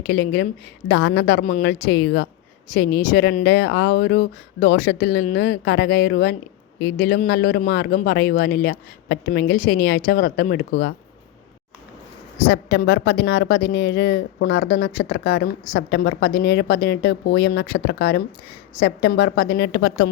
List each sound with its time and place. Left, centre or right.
0.1 s speech: left
12.5 s speech: left